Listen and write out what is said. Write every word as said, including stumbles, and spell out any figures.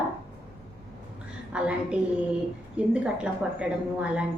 అలాంటి ఎందుకు అట్లా కొట్టడము, అలాంటి.